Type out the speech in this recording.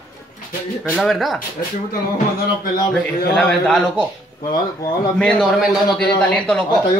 Es la verdad. Este puta lo vamos a mandar a pelar, loco. Es la verdad, loco. Menor no tiene talento, loco.